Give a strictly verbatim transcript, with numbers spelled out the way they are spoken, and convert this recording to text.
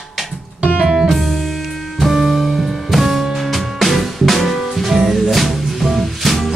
Elle a dit.